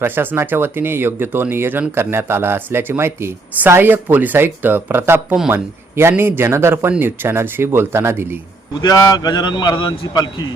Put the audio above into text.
प्रशासनाच्या वतीने योग्य तो नियोजन करण्यात आला असल्याची माहिती सहाय्यक पोलीस आयुक्त प्रताप पोम्मन यांनी जनदर्पण न्यूज चॅनलशी बोलताना दिली. उद्या गजानन महाराजांची पालखी.